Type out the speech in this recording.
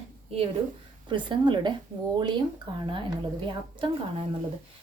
ഈ ഒരു പ്രിസങ്ങളുടെ വോളിയം കാണുക എന്നുള്ളത്, വ്യാപ്തം കാണുക എന്നുള്ളത്.